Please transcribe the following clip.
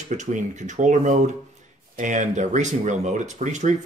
Between controller mode and racing wheel mode, it's pretty straightforward.